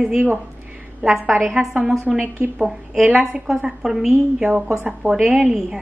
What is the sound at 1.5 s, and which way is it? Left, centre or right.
Speech, centre.